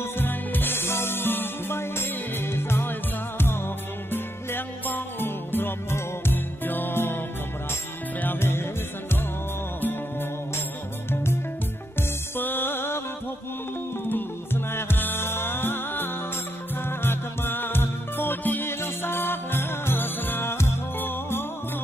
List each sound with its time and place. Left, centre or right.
0.0 s music: left
12.4 s music: left
14.0 s music: left